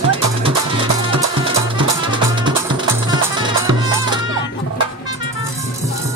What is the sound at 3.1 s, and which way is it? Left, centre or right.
Music, centre.